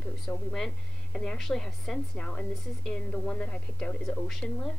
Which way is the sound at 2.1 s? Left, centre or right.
Centre.